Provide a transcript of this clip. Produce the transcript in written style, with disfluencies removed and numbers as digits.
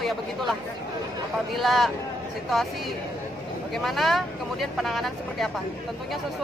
Ya begitulah. Apabila situasi bagaimana, kemudian penanganan seperti apa. Tentunya sesuai.